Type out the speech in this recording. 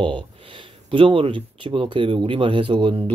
부정어를 집어넣게 되면 우리말 해석은.